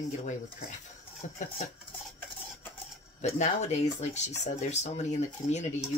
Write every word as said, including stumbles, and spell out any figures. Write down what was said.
Get away with crap. But nowadays, like she said, there's so many in the community, you